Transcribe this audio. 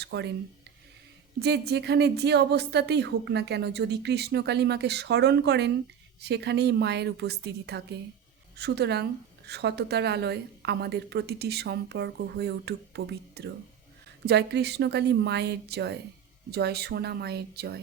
করেন। যে যেখানে যে অবস্থাতেই হোক না কেন, যদি কৃষ্ণকালী মাকে স্মরণ করেন, সেখানেই মায়ের উপস্থিতি থাকে। সুতরাং সততার আলোয় আমাদের প্রতিটি সম্পর্ক হয়ে উঠুক পবিত্র। জয় কৃষ্ণকালী মায়ের জয়, জয় সোনা মায়ের জয়।